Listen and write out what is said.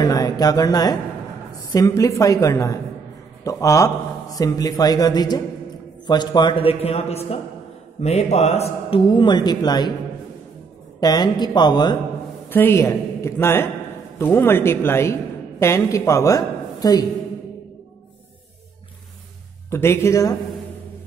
करना है, क्या करना है, सिंप्लीफाई करना है। तो आप सिंप्लीफाई कर दीजिए। फर्स्ट पार्ट देखें आप इसका, मेरे पास 2 मल्टीप्लाई 10 की पावर 3 है, कितना है, 2 मल्टीप्लाई 10 की पावर 3। तो देखिए जरा।